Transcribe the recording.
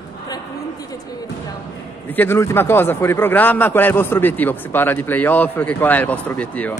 Tre punti che ci meritiamo. Vi chiedo un'ultima cosa fuori programma, qual è il vostro obiettivo? Si parla di playoff, qual è il vostro obiettivo?